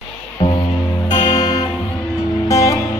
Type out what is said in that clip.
(no speech)